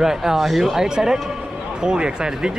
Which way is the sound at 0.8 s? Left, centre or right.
Centre.